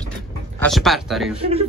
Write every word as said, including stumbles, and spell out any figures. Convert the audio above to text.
Aspetta, Rio.